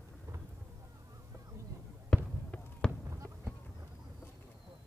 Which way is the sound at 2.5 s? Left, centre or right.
Centre.